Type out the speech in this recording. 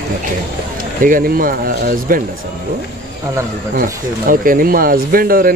Okay, ಈಗ ನಿಮ್ಮ husband sir ನೀವು? ನನ್ನ ಹಸ್ಬೆಂಡ್. ಓಕೆ, ನಿಮ್ಮ ಹಸ್ಬೆಂಡ್ ಅವರೇ.